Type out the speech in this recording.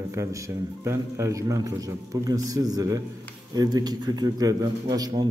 Kardeşlerim, ben Ercüment Hoca. Bugün sizlere evdeki kötülüklerden ulaşmanın